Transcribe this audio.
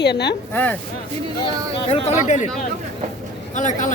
না? হ্যাঁ, এগুলো কালার ডেলি।